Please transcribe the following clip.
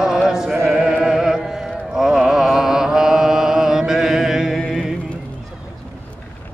Amen.